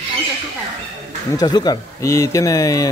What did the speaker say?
Mucho azúcar. Mucho azúcar. Y tiene